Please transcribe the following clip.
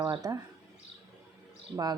తర్వాత బాగా.